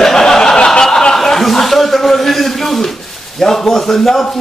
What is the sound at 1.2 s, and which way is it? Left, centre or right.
Speech, centre.